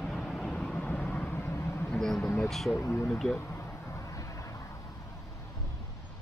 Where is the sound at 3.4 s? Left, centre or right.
Left.